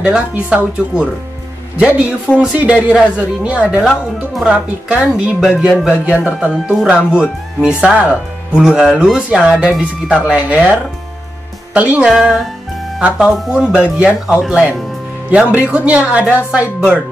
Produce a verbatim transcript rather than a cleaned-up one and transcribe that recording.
Adalah pisau cukur. Jadi fungsi dari razor ini adalah untuk merapikan di bagian-bagian tertentu rambut. Misal bulu halus yang ada di sekitar leher, telinga, ataupun bagian outline. Yang berikutnya ada sideburn.